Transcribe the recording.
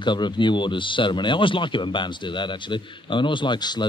Cover of New Order's Ceremony. I always like it when bands do that, actually. I always like slow.